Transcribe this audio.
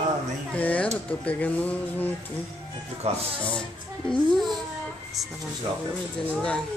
Nem. Pera, tô pegando um aqui. Complicação. Nossa, dá vontade de morder, não dá?